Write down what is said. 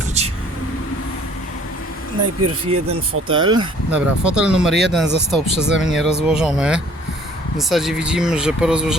Najpierw jeden fotel. Dobra, fotel numer 1 został przeze mnie rozłożony. W zasadzie widzimy, że po rozłożeniu